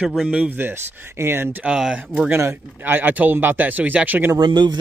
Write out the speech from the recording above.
To remove this, and I told him about that, so he's actually going to remove